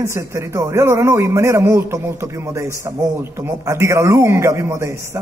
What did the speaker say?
Del territorio. Allora noi in maniera molto molto più modesta, molto, di gran lunga più modesta,